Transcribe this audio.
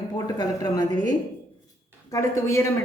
போட்டு கலட்டுற மாதிரி கழுத்து உயரம்.